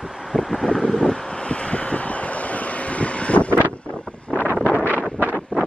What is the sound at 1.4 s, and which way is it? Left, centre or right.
Vehicle, left.